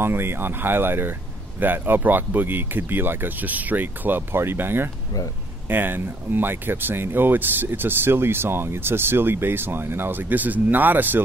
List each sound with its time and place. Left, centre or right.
0.0 s speech: right